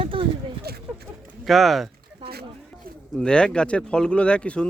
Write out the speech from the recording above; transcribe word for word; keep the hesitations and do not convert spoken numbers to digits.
তুলবে। কার? দেখ গাছের ফলগুলো দেখ কি সুন্দর।